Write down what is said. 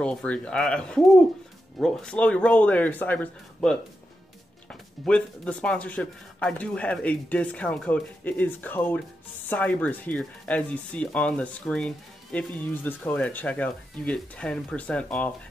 Freak. Slow your roll there, Cyberse. But with the sponsorship, I do have a discount code. It is code Cyberse here, as you see on the screen. If you use this code at checkout, you get 10% off.